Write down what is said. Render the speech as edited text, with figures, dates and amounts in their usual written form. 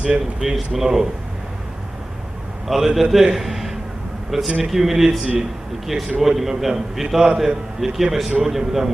Син українського народу. Але для тих працівників міліції, яких сьогодні ми будемо вітати, які ми сьогодні будемо